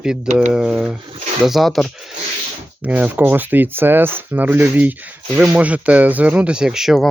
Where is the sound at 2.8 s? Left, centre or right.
Right; by 7.1 s centre.